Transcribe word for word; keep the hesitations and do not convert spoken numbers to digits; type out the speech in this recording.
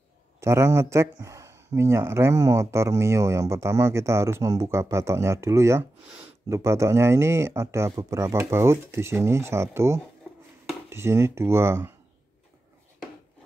Cara ngecek minyak rem motor Mio, yang pertama kita harus membuka batoknya dulu ya. Untuk batoknya ini ada beberapa baut, di sini satu, di sini dua.